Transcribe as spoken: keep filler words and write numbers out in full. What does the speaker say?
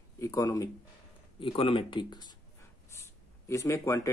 Economic econometrics. इसमें quantitative.